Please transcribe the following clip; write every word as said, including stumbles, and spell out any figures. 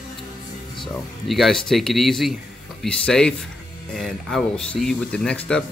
So you guys take it easy, be safe, and I will see you with the next update.